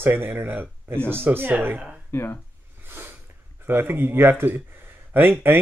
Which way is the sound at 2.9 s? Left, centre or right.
Right.